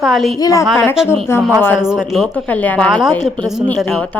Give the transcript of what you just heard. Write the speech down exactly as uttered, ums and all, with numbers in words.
కాళి, ఇలా కనకదుర్గ అమ్మవారు లోక కళ్యాణానికై బాలా త్రిపుర సుందరి. అవతారాలు.